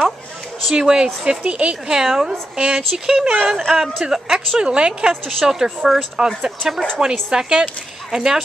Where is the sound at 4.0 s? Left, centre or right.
Centre.